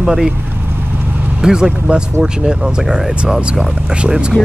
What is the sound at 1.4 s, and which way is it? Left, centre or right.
Speech, centre.